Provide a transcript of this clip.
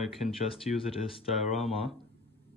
You can just use it as diorama.